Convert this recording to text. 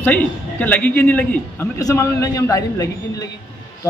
सही क्या लगी कि नहीं लगी, हमें कैसे मालूम नहीं हम डायरी में लगी कि नहीं लगी। तो।